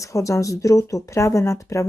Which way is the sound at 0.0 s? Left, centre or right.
Left.